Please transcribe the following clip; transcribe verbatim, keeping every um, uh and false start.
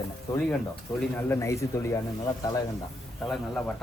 തൊലി കണ്ടോ? തൊലി നല്ല നൈസ് തൊലിയാണ്. നല്ല തല കണ്ടോ? തല നല്ല വട്ട.